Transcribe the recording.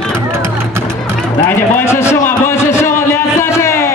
Давайте больше шума для Саши!